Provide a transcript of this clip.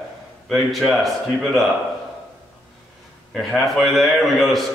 Big chest, keep it up. You're halfway there, and we go to